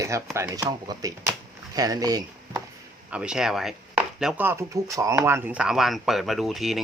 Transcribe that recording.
ครับใส่ในช่องปกติ แค่นั้นเอง เอาไปแช่ไว้ แล้วก็ทุกๆ 2 วันถึง 3 วันเปิดมาดูทีนึง